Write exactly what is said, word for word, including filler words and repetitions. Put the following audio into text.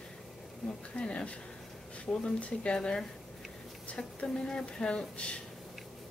We'll kind of fold them together, tuck them in our pouch.